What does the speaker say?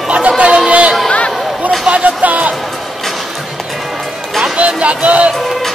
빠졌다, 형님. 무릎 빠졌다. 야금, 야금.